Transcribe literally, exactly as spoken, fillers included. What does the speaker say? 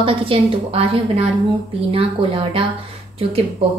का किचन। तो आज मैं बना रही हूँ पीना कोलाडा, जो कि बहुत।